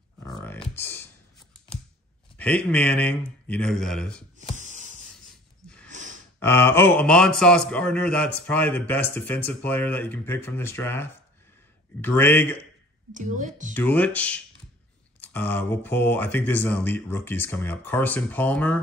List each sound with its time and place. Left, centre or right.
0.2 s music: centre
0.6 s a sound: centre
2.3 s a man's voice: centre
4.6 s a sound: right
5.9 s sigh: right
6.4 s a man's voice: centre
13.1 s a woman's voice: right
13.7 s a man's voice: centre